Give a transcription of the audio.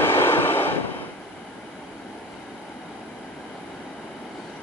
(no speech)